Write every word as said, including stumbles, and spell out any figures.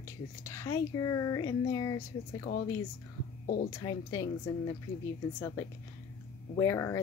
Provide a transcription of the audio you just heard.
Tooth Tiger in there. So it's like all these old time things, and the preview even said like, where are